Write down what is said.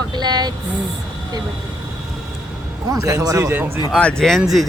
Chocolates એ બધું. કોણ ખાય? Gen Z, Gen Z. હા, જેનઝી.